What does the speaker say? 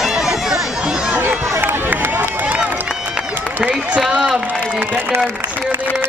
Great job by the Bettnard cheerleaders.